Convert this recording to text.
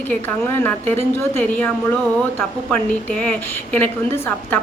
கேட்காங்க, நான் தெரிஞ்சோ தெரியாமலோ தப்பு பண்ணிட்டேன், எனக்கு வந்து.